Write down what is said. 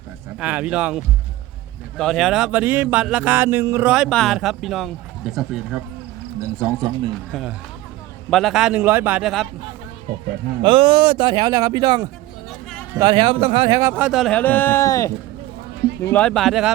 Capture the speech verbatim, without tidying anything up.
อ่าพี่น้อง ต่อแถวนะครับ วันนี้บัตรราคา หนึ่งร้อย บาทครับพี่น้อง เด็กคาเฟ่นะครับหนึ่งสองสองหนึ่ง บัตรราคา หนึ่งร้อย บาทนะครับ หกแปดห้า เออต่อแถวแล้วครับพี่น้อง ต่อแถวต้องเข้าแถวครับเข้าต่อแถวเลย หนึ่งร้อย บาทนะครับ